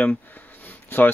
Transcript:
So I